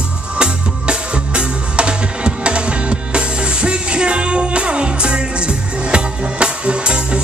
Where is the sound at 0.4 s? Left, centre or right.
Right.